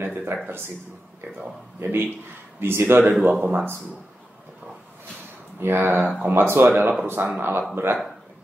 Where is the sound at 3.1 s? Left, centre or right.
Right.